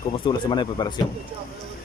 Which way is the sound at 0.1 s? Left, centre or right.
Centre.